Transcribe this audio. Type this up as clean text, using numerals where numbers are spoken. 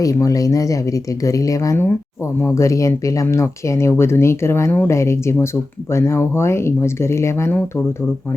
એમાં લઈને જ આવી રીતે ગરી લેવાનું. ઓમાં ગરીએ ને પેલામાં નાખીએ ને એવું બધું નહીં કરવાનું. ડાયરેક્ટ જેમાં સૂપ બનાવવું હોય એમાં જ ગરી લેવાનું. થોડું થોડું પાણી.